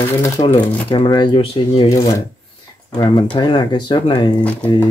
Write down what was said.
Cái số lượng camera Yoshi nhiều như vậy, và mình thấy là cái shop này thì.